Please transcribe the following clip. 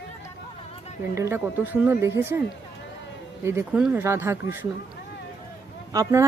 প্যান্ডেলটা কত সুন্দর দেখেছেন? এই দেখুন রাধা কৃষ্ণ। আপনারা।